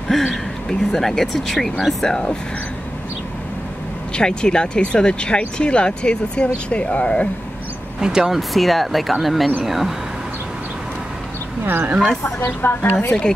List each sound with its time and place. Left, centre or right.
0.1 s speech: centre
4.1 s speech: centre
8.0 s speech: centre
8.4 s speech: centre
11.6 s speech: right
12.6 s a woman's voice: left